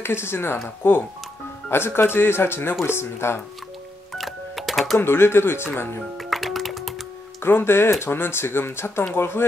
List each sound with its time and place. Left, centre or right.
0.0 s speech: left
1.7 s speech: left
4.1 s music: centre
4.9 s speech: left
6.1 s music: centre
7.4 s speech: left